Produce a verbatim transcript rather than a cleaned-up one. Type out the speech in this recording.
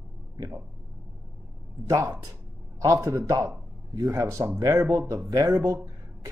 You know, dot, after the dot, you have some variable. The variable.